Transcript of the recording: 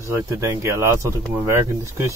Zat ik te denken, ja, laatst had ik op mijn werk een discussie.